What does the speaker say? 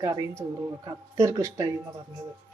കറിയും ചോറും ഒക്കെ അത്രയ്ക്ക് ഇഷ്ടമായി എന്ന് പറഞ്ഞത്.